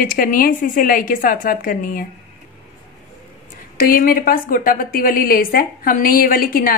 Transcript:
Stitch करनी है, इसी सिलाई के साथ साथ करनी है। तो ये मेरे पास गोटा पत्ती वाली लेस है, हमने ये वाली किनारे।